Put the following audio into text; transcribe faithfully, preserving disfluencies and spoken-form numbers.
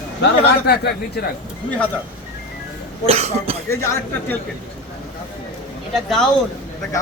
রাখ রাখ রাখ, নিচে রাখ। দুই হাজার। এই যে আরেকটা টেলকেট। এটা গাউন। এটা।